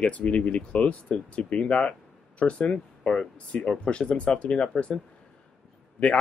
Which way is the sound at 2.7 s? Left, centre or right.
Centre.